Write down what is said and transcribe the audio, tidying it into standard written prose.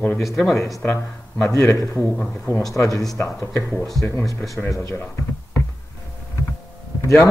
Di estrema destra, ma dire che furono stragi di Stato è forse un'espressione esagerata. Andiamo.